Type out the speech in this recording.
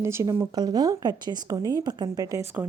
చిన్న చిన్న ముక్కలుగా కట్ చేసుకొని పక్కన పెట్టేసుకోండి.